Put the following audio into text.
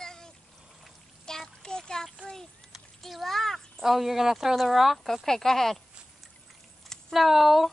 Pick up the rock. Oh, you're going to throw the rock? Okay, go ahead. No.